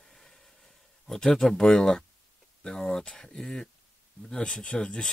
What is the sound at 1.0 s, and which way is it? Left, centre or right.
Speech, centre.